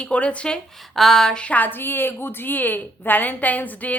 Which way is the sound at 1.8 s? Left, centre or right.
Left.